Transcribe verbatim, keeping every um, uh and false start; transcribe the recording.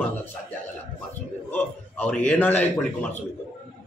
ಆಗಕ್ಕೆ ಸಾಧ್ಯ ಆಗಲ್ಲ ಕುಮಾರಸ್ವಾಮಿ ಅವರು. ಅವ್ರು ಏನಾಳೆ ಹಾಕೊಳ್ಳಿ ಕುಮಾರಸ್ವಾಮಿ ಅವರು.